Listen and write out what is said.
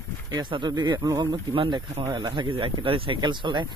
এই ৰাস্তাটো দি আপোনালোকক মই কিমান দেখাওঁ আৰু এলাহ লাগি যায়, কিন্তু আজি চাইকেল চলাই।